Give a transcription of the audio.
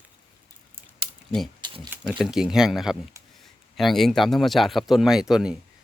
นี่มันเป็นกิ่งแห้งนะครับนี่ แห้งเองตามธรรมชาติครับต้นไม้ต้นนี้